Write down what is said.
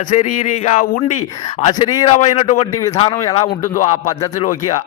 అశరీరిగా ఉండి అశరీరమైనటువంటి విధానం ఎలా ఉంటుందో ఆ పద్ధతిలోకి.